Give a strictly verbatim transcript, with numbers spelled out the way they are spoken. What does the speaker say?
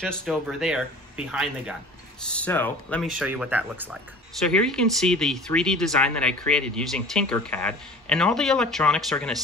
Just over there behind the gun. So let me show you what that looks like. So here you can see the three D design that I created using Tinkercad, and all the electronics are gonna